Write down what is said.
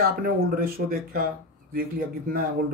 आपने old ratio देखा, देख लिया कितना है ओल्ड।